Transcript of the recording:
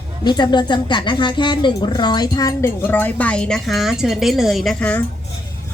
มีจำนวนจำกัดนะคะ แค่ 100 ท่าน 100 ใบนะคะ เชิญได้เลยนะคะ